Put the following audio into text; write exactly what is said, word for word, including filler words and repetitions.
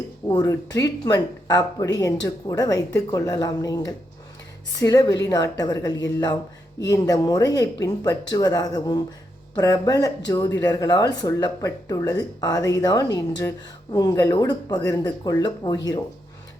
ஒரு ட்ரீட்மெண்ட் அப்படி என்று கூட வைத்து கொள்ளலாம் நீங்கள். சில வெளிநாட்டவர்கள் எல்லாம் இந்த முறையை பின்பற்றுவதாகவும் பிரபல ஜோதிடர்களால் சொல்லப்பட்டுள்ளது. அதை தான் இன்று உங்களோடு பகிர்ந்து கொள்ளப் போகிறோம்.